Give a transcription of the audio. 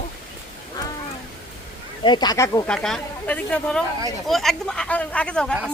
এই কাকা কো কাকা। এদিকটা ধরো, ও একদম আগে যাও।